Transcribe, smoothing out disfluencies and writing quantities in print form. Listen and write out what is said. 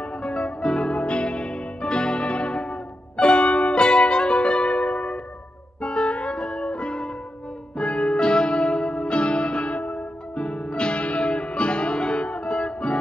(no speech)